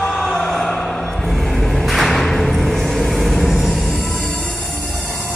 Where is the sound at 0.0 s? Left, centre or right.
Centre.